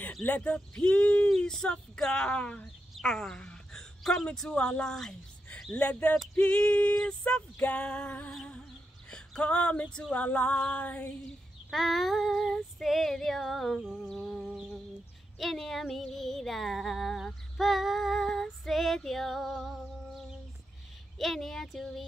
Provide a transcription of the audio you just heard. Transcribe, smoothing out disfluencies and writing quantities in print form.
Let the peace of God come into our lives. Let the peace of God come into our life. Paz de Dios viene a mi vida. Paz de Dios viene a tu vida.